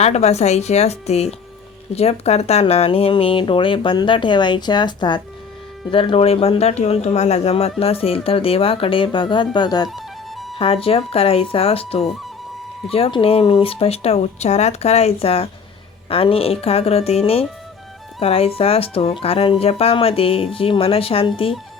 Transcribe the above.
ताठ बसायचे असते. जप करताना नेहमी डोळे बंद ठेवायचे असतात. जर डोळे बंद ठेवून तुम्हाला जमत नसेल तर देवाकडे बघत बघत हा जप करायचा असतो. जप नेहमी स्पष्ट उच्चारात करायचा आणि एकाग्रतेने करायचा असतो, कारण जपामध्ये जी मनशांती.